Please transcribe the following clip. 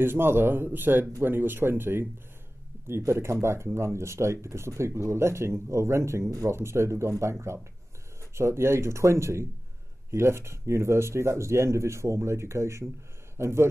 His mother said when he was 20, you better come back and run the estate because the people who were letting or renting Rothamsted have gone bankrupt. So at the age of 20, he left university. That was the end of his formal education, and